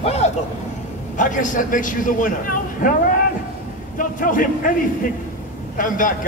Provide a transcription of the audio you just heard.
Well, I guess that makes you the winner. No. Helen, don't tell him anything. And that